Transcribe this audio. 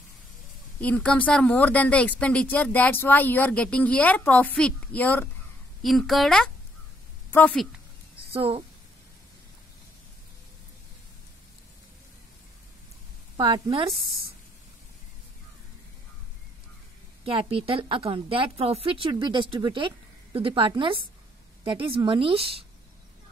Incomes are more than the expenditure, that's why you are getting here profit, your incurred profit. So partners capital account, that profit should be distributed to the partners, that is Manish.